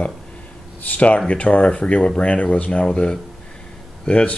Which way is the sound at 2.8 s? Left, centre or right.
Left.